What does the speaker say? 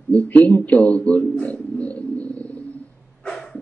Nó khiến cho gọi là.